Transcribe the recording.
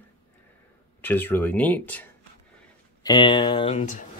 which is really neat. And